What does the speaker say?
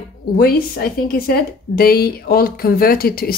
Uwais, I think he said, they all converted to